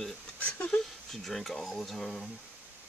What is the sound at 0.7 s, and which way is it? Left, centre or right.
Speech, centre.